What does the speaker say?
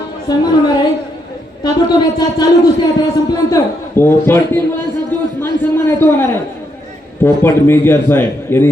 सन्मान होणार आहे. ताबडतोब याचा चालू कुस्ती आहे, त्या संपल्यानंतर पोपट शाळेतील मुलांचा जो मान सन्मान आहे तो होणार आहे. पोपट मेजर साहेब यांनी.